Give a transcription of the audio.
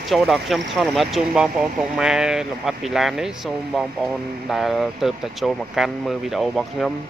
ចូលដល់ខ្ញុំថតលម្អិតជូនបងប្អូនពុកម៉ែលម្អិតពីឡាននេះសូមបងប្អូនដែលទើបតែចូលមកកាន់មើលវីដេអូរបស់ខ្ញុំ។